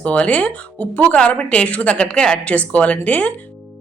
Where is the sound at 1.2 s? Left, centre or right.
Left.